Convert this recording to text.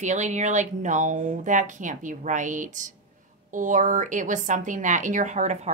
Feeling you're like, no, that can't be right. Or it was something that in your heart of